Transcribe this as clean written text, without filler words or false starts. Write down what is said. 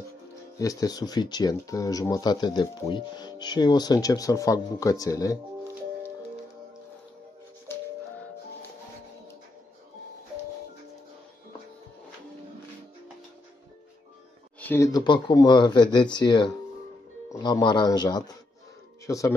Este suficient, jumătate de pui, și o să încep să-l fac bucățele. Și după cum vedeți, l-am aranjat și o să